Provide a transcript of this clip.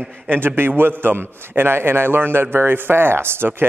and to be with them. And I learned that very fast, okay?